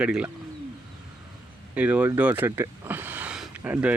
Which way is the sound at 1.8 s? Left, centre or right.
Centre.